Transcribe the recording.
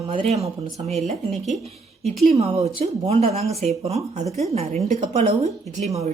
மதுரை அம்மா பொண்ணு சமையலில் இன்றைக்கி இட்லி மாவை வச்சு போண்டா தாங்க செய்ய போகிறோம். அதுக்கு நான் 2 கப் அளவு இட்லி மாவு.